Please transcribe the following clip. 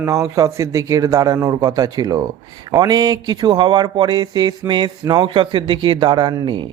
নওশাদ সিদ্দিকীর দাঁড়ানোর কথা ছিল। অনেক কিছু হওয়ার পরে শেষমেশ নওশাদ সিদ্দিকী দাঁড়াননি।